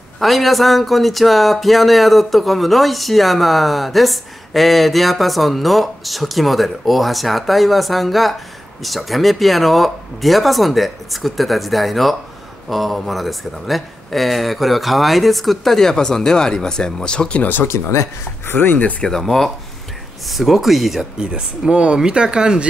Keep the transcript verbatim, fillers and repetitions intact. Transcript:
はい、皆さん、こんにちは。ピアノ屋 .com の石山です。えー、ディアパソンの初期モデル、大橋あたいわさんが一生懸命ピアノをディアパソンで作ってた時代のものですけどもね、えー、これは河合で作ったディアパソンではありません。もう初期の初期のね、古いんですけども、すごくいいじゃ、いいです。もう見た感じ。